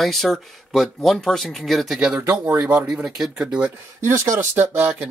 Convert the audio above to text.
Nicer, but one person can get it together. Don't worry about it. Even a kid could do it. You just got to step back and